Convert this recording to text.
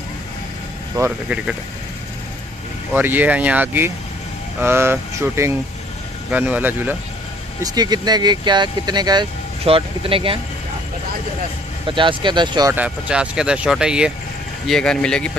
100 रुपये की टिकट है। और ये है यहाँ की शूटिंग गन वाला झूला। इसकी कितने की, क्या कितने का है शॉट, कितने के हैं? 50 के 10 शॉट है, 50 के 10 शॉट है। ये गन मिलेगी।